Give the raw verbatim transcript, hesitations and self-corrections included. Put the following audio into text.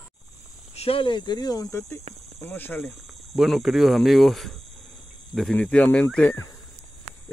¿Sale, querido don Tati? ¿O no sale? Bueno, queridos amigos, definitivamente.